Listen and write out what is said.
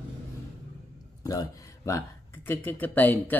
Rồi, và cái tên cái.